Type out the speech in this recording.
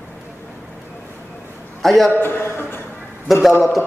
Agar bir davlatda.